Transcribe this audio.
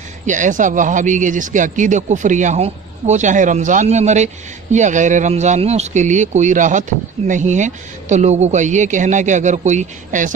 या ऐसा वहाबी के जिसके अकीदे कुफरिया हों, वो चाहे रमज़ान में मरे या गैर रमज़ान में, उसके लिए कोई राहत नहीं है। तो लोगों का ये कहना कि अगर कोई ऐसा